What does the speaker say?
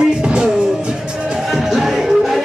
Like.